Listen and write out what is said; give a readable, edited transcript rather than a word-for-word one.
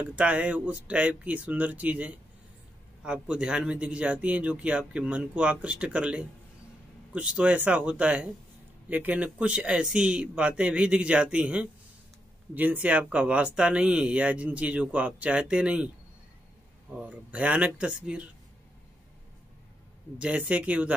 लगता है उस टाइप की सुंदर चीज़ें आपको ध्यान में दिख जाती हैं जो कि आपके मन को आकृष्ट कर ले। कुछ तो ऐसा होता है, लेकिन कुछ ऐसी बातें भी दिख जाती हैं जिनसे आपका वास्ता नहीं है या जिन चीज़ों को आप चाहते नहीं, और भयानक तस्वीर। जैसे कि।